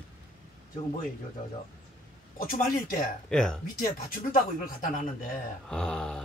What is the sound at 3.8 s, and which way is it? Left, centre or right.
Speech, left.